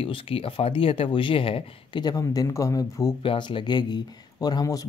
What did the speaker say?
उसकी अफादियत है वो ये है कि जब हम दिन को हमें भूख प्यास लगेगी और हम उस